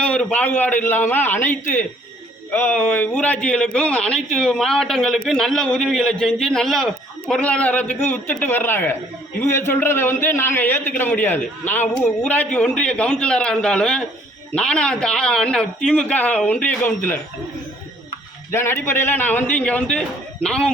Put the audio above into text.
ஒரு பாகுபாடு இல்லாமல் அனைத்து ஊராட்சிகளுக்கும் அனைத்து மாவட்டங்களுக்கும் நல்ல உதவிகளை செஞ்சு நல்ல பொருளாதாரத்துக்கு வித்துட்டு வர்றாங்க. இவங்க சொல்கிறத வந்து நாங்கள் ஏற்றுக்கிற முடியாது. நான் ஊராட்சி ஒன்றிய கவுன்சிலராக இருந்தாலும் நானும் அண்ணா திமுக ஒன்றிய கவுன்சிலர். இதன் அடிப்படையில் நான் வந்து இங்கே வந்து நாம.